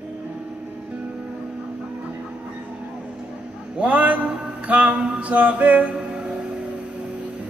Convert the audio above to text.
One comes of it.